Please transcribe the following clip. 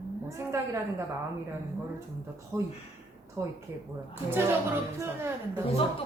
뭐 생각이라든가 마음이라는 거를 좀 더 이렇게 뭐야 구체적으로 표현해야 된다. 도덕도.